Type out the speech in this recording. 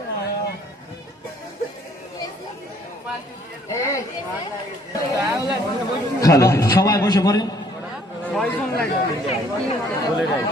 Hello, সবাই বসে পড়েন।